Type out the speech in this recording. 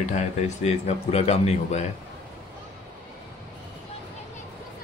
आया था, इसलिए इसका पूरा काम नहीं हो पाया।